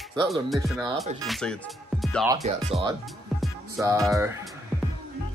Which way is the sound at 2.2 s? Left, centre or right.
Centre.